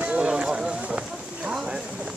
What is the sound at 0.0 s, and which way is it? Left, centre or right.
Run, centre.